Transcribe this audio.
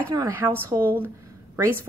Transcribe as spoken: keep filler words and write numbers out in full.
I can run a household, raise